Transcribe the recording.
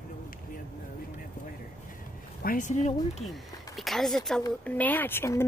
We don't have the lighter. Why isn't it working? Because it's a match and the